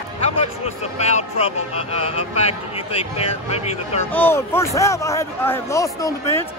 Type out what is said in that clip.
How much was the foul trouble a factor, you think, there, maybe in the third quarter? Oh, first half, I had Lawson on the bench.